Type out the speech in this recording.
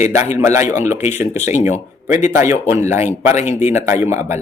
Dahil malayo ang location ko sa inyo, pwede tayo online para hindi na tayo maabala.